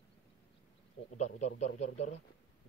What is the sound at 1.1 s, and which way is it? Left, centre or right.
A man's voice, left.